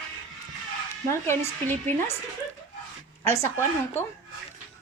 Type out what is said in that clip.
Mahal kayo ni sa Pilipinas? Ay, sa kuan, Hong Kong?